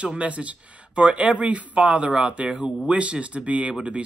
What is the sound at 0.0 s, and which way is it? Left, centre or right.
Speech, right.